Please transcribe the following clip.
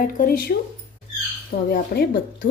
Add કરીશું. તો હવે આપણે બધું.